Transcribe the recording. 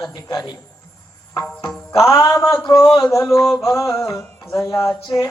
अधिकारी. काम क्रोध लोभ जयाचे.